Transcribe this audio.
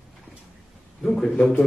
Dunque,